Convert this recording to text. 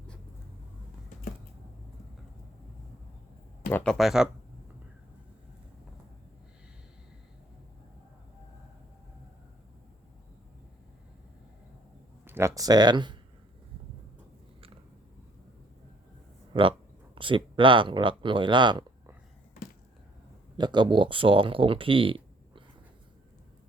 งวดต่อไปครับ หลักแสน หลักสิบล่าง หลักหน่วยล่าง แล้วก็บวก2คงที่